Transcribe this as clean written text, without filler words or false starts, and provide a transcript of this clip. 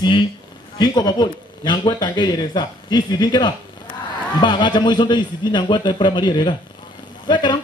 Kinkobabori Nyangweta ngeyeresa ECD nkera mbagacha moiso nde ECD Nyangweta primary erega. Ekero.